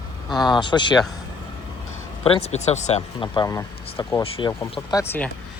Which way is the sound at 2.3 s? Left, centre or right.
Centre.